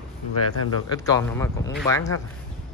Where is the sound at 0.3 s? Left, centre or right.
Left.